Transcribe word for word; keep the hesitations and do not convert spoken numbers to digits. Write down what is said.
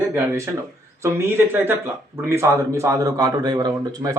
Graduation. So మీది ఎట్లయితే అట్లా. ఇప్పుడు మీ ఫాదర్ మీ ఫాదర్ ఒక ఆటో డ్రైవర్ ఉండొచ్చు, మై.